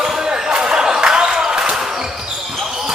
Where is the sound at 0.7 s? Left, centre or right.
Centre.